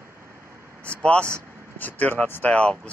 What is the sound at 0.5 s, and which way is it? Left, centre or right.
Vehicle, right.